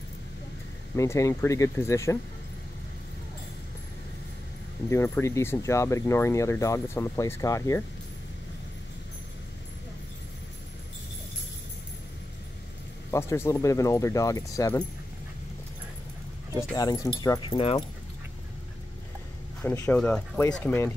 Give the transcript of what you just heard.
Maintaining pretty good position and doing a pretty decent job at ignoring the other dog that's on the place cot here. Buster's a little bit of an older dog at 7. Just adding some structure now. I'm going to show the place command.